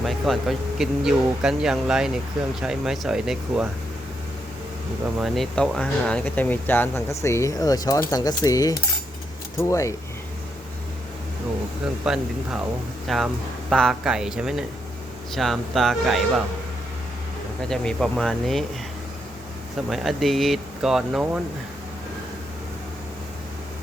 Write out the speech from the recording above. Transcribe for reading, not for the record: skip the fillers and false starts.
มัยก่อนก็กินอยู่กันอย่างไรในเครื่องใช้ไม้สอยในครัว มีประมาณนี้โต๊ะอาหารก็จะมีจานสังกะสีช้อนสังกะสี ถ้วย โอ้เครื่องปั้นดินเผาชามตาไก่ใช่ไหมเนี่ย ชามตาไก่เปล่า มันก็จะมีประมาณนี้ สมัยอดีตก่อนโน้น